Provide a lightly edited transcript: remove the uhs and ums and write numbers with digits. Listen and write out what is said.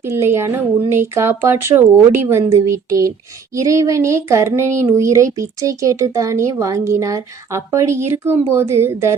பிள்ளையான உன்னை காப்பாற்ற ஓடி வந்து விட்டேன். இறைவனே கர்ணனின் உயிரை பிச்சை கேட்டுத்தானே வாங்கினார். அப்படி இருக்கும்போது.